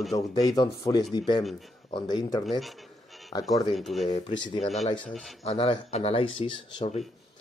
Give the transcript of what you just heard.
Although they don't fully depend on the internet, according to the preceding analysis, sorry.